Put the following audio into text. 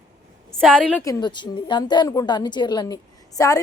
శారీలో కింద వచ్చింది. అంతే అనుకుంటా అన్ని చీరలన్నీ. శారీ.